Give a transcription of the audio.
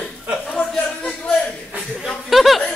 Dan wordt jij niet legen.